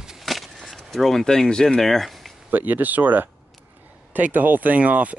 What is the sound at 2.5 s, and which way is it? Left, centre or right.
Speech, right.